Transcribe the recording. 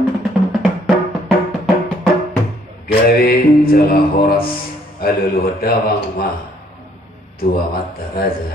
Gabe jala horas, alualuhon damang ma tu amanta raja.